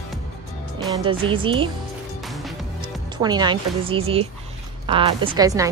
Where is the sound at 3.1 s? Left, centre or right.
Centre.